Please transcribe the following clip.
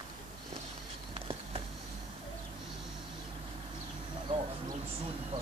Ma no, non sono.